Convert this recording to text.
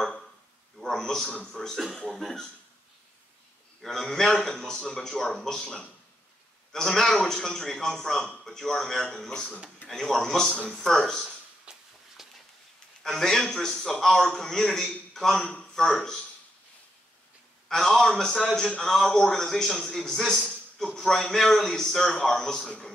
You are a Muslim first and foremost. You're an American Muslim, but you are a Muslim. Doesn't matter which country you come from, but you are an American Muslim, and you are Muslim first. And the interests of our community come first. And our masajid and our organizations exist to primarily serve our Muslim community.